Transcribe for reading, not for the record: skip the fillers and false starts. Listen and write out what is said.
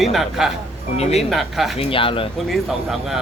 นี้หนักค่ะ พรุ่งนี้ หนักค่ะ วิ่งยาวเลย พรุ่งนี้สองสามงาน